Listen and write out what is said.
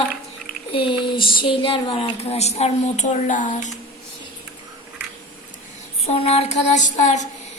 Şeyler var arkadaşlar, motorlar. Sonra arkadaşlar.